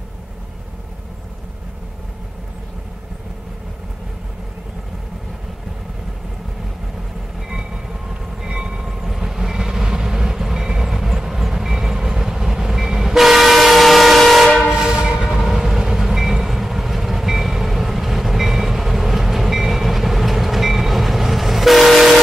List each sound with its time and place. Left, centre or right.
7.3 s train: centre
14.7 s train: centre